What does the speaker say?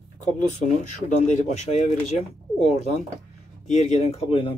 Kablosunu şuradan delip aşağıya vereceğim. Oradan diğer gelen kabloyla.